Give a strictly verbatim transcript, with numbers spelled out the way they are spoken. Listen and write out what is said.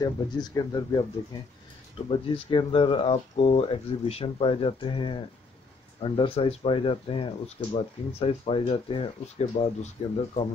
Budgies के अंदर भी आप देखें तो बजीज़ के अंदर आपको एग्जीबिशन पाए जाते हैं, अंडर साइज़ पाए जाते हैं, उसके बाद किंग साइज़ पाए जाते हैं, उसके बाद उसके अंदर कॉमन।